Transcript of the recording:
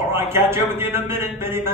All right, catch up with you in a minute, Mini.